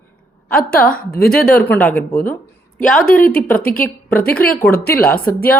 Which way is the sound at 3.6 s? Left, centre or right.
Left.